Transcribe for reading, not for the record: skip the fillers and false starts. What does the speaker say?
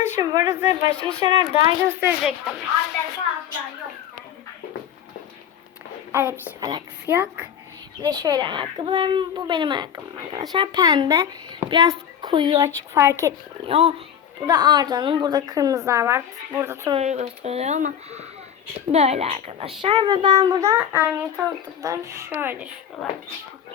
Şimdi burada başka şeyler daha gösterecektim. Öyle bir şey alakası yok. Bir de şöyle ayakkabılarım. Bu benim ayakkabım arkadaşlar. Pembe. Biraz koyu, açık fark etmiyor. Bu da Arda'nın. Burada kırmızılar var. Burada turuncu gösteriliyor ama böyle arkadaşlar. Ve ben burada yani tanıttıklarım şöyle şuralarda.